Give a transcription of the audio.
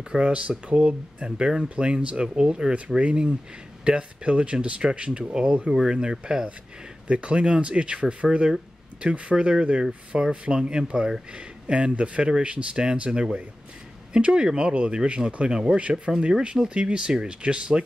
Across the cold and barren plains of old Earth, raining death, pillage, and destruction to all who were in their path. The Klingons itch to further their far-flung empire, and the Federation stands in their way. Enjoy your model of the original Klingon warship from the original TV series, just like